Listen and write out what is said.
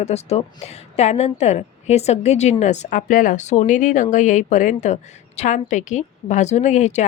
असतो. त्यानंतर हे सगळे जिन्नस आपल्याला सोनेरी रंग येईपर्यंत छानपैकी भाजून घ्यायचे.